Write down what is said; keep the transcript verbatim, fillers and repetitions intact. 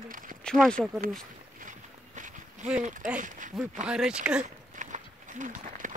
Чумай soacră noastră. Вы, э, вы парочка.